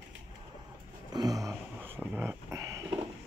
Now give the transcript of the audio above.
I got.